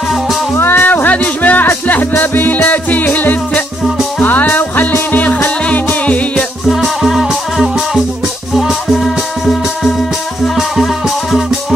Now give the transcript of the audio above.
وهذه جماعة الأحباب لا تهلت، وخليني خليني.